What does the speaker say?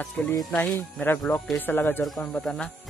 आज के लिए इतना ही। मेरा ब्लॉग कैसा लगा जरूर कमेंट बताना।